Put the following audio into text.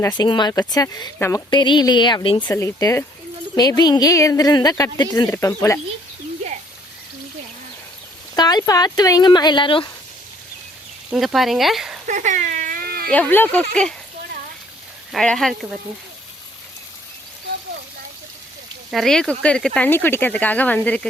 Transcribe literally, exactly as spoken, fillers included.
அசிங்கமா இருக்கும், ச்சே நமக்கு தெரியலையே அப்படின்னு சொல்லிட்டு. மேபி இங்கேயே இருந்திருந்தா கத்துட்டு இருந்திருப்பேன் போல. கால் பார்த்து வைங்கம்மா எல்லாரும். இங்க பாருங்க எவ்வளோ கொக்கு அழகா இருக்கு பாருங்க. நிறைய கொக்கு இருக்கு, தண்ணி குடிக்கிறதுக்காக வந்திருக்கு.